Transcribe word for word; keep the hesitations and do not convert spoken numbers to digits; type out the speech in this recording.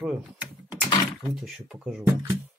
Вытащу, покажу вам.